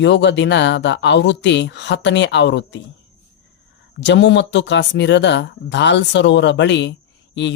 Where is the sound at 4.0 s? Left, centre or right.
Left.